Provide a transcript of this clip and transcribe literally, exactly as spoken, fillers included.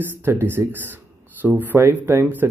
thirty-six. So five times